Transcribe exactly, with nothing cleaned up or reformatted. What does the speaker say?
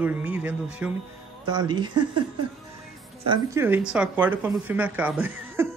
Dormir vendo um filme, tá ali. Sabe que a gente só acorda quando o filme acaba.